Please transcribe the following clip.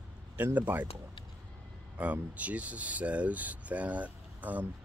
In the Bible, Jesus says that